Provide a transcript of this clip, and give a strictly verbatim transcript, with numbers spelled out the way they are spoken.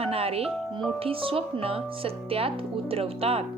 पाहणारे मोठी स्वप्न सत्यात उतरवतात.